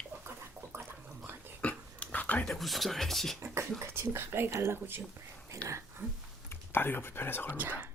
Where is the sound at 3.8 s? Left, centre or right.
Right.